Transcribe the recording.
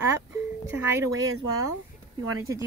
Up to hide away as well, if you wanted to do